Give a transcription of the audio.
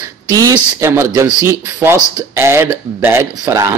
30 emergency first aid bag फराहम।